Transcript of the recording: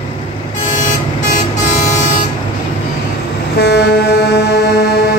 (no speech)